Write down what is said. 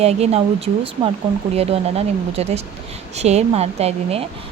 ನಾವು ಜ್ಯೂಸ್ ಮಾಡ್ಕೊಂಡು ಕುಡಿಯೋದು ಅನ್ನೋದನ್ನ ನಿಮ್ಮ ಜೊತೆ ಶೇರ್ ಮಾಡ್ತಾಯಿದ್ದೀನಿ.